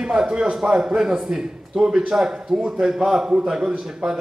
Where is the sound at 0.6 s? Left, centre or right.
Centre.